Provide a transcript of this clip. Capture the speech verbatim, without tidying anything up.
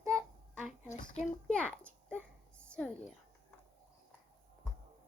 Da arkadaşlarım birazcık da söylüyor.